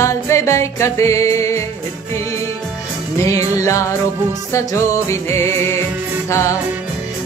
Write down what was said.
Alpe i bei cadetti nella robusta giovinezza.